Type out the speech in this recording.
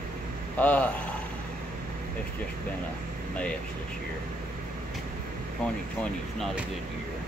It's just been a mess this year. 2020 is not a good year.